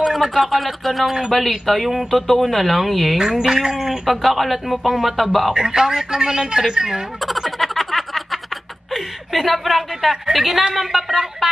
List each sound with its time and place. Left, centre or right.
0.0 s speech: centre
3.2 s speech: centre
3.7 s speech: centre
5.5 s speech: right
7.2 s a sound: centre
8.9 s speech: centre